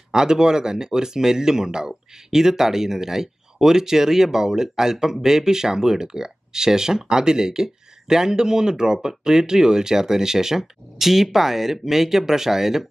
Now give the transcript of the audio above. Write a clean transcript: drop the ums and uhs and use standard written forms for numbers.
അതുപോലെ തന്നെ ഒരു സ്മെല്ലും ഉണ്ടാകും. ഇത് തടയുന്നതിനായി ഒരു ചെറിയ ബൗളിൽ അല്പം ബേബി ഷാമ്പു എടുക്കുക. ശേഷം അതിലേക്ക് 2-3 drop tea tree oil ചേർത്തതിന് ശേഷം ചീപ്പായാലും മേക്കപ്പ് ബ്രഷ് ആയാലും.